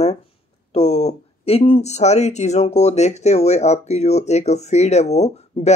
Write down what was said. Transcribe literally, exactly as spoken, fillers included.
तो इन सारी चीज़ों को देखते हुए आपकी जो एक फीड है वो।